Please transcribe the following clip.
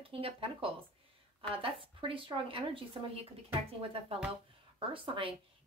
King of Pentacles. That's pretty strong energy. Some of you could be connecting with a fellow earth sign.